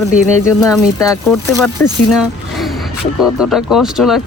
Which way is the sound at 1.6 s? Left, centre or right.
Centre.